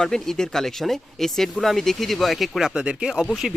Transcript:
পারবেন ঈদের কালেকশনে। এই সেটগুলো আমি দেখিয়ে দিব এক এক করে আপনাদেরকে। অবশ্যই।